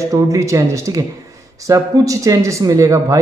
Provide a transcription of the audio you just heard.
Totally changes, ठीक है, सब कुछ चेंजेस मिलेगा भाई।